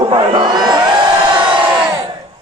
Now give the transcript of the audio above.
পায় না।